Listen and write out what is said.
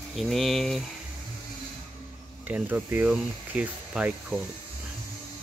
Ini Dendrobium Give by Gold.